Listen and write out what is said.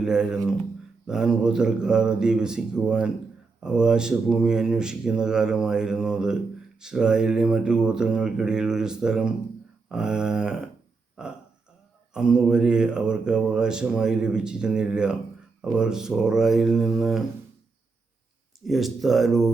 ഇല്ലായിരുന്നു. ദാൻ ഗോത്രക്കാർ അധിവസിക്കുവാൻ അവകാശഭൂമി അന്വേഷിക്കുന്ന കാലമായിരുന്നു അത്. ഇസ്രായേലിലെ മറ്റു ഗോത്രങ്ങൾക്കിടയിൽ ഒരു സ്ഥലം അന്നുവരെ അവർക്ക് അവകാശമായി ലഭിച്ചിരുന്നില്ല. അവർ സോറായിൽ നിന്ന് എശ്തായോലിലും.